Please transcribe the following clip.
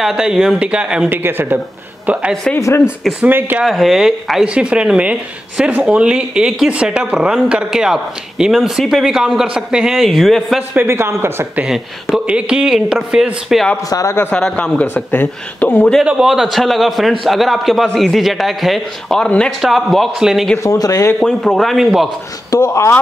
आता है UMT का MTK setup. तो ऐसे ही फ्रेंड्स इसमें क्या है, आईसी फ्रेंड में सिर्फ ओनली एक ही सेटअप रन करके आप eMMC पे भी काम कर सकते हैं, UFS पे भी काम कर सकते हैं। तो एक ही इंटरफेस पे आप सारा का सारा काम कर सकते हैं। तो मुझे तो बहुत अच्छा लगा फ्रेंड्स। अगर आपके पास इजी जेटैक है और नेक्स्ट आप बॉक्स लेने की सोच रहे हैं कोई प्रोग्रामिंग बॉक्स, तो आप